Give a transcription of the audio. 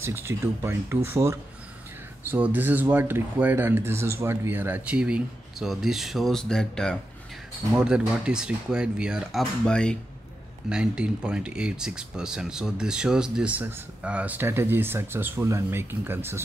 62.24. So this is what required and this is what we are achieving. So this shows that more than what is required, we are up by 19.86%. So this shows this strategy is successful and making consistent.